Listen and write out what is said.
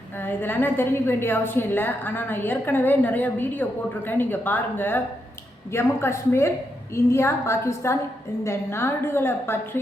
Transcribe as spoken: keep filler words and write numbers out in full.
இதெல்லாம் நான் தெரிஞ்சுக்க வேண்டிய அவசியம் இல்லை. ஆனால் நான் ஏற்கனவே நிறைய வீடியோ போட்டிருக்கேன், நீங்கள் பாருங்கள். ஜம்மு காஷ்மீர், இந்தியா, பாகிஸ்தான் இந்த நாடுகளை பற்றி.